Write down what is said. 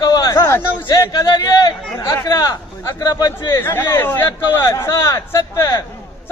1001, 11, 11, 25, 20, 51, 60, 70.